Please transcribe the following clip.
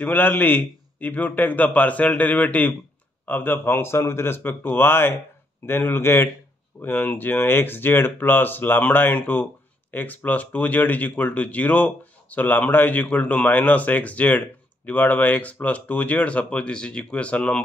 Similarly, if you take the partial derivative of the function with respect to y, then you will get xz plus lambda into x plus 2z is equal to 0. So lambda is equal to minus xz divided by x plus 2z. Suppose this is equation number.